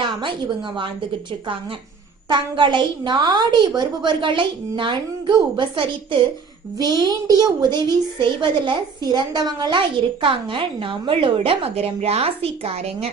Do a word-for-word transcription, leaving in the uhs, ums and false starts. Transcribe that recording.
இவங்க வாழ்ந்துகிட்டு இருக்காங்க. தங்களை நாடி வருபவர்களை நன்கு உபசரித்து வேண்டிய உதவி செய்வதில் சிறந்தவங்களா இருக்காங்க நம்மளோட மகரம் ராசிக்காரங்க.